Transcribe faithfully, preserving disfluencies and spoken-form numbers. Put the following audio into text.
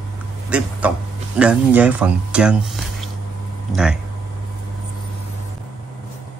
Tiếp tục đến với phần chân này.